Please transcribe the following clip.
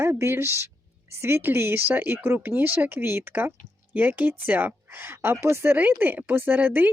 Більш світліша і крупніша квітка, як і ця. А посередині.